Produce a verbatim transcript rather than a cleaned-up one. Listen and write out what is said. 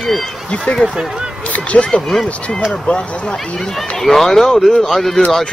You figure for just the room is two hundred bucks. That's not eating. No, I know, dude. I dude, I.